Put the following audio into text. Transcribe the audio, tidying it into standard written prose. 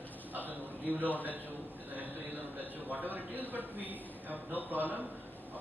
అతను లీవ్లో ఉండొచ్చు, ఏదో హెల్త్ రీజన్ ఉండొచ్చు, whatever it is, but we have no problem.